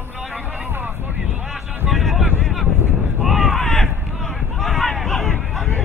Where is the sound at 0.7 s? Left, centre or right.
Right.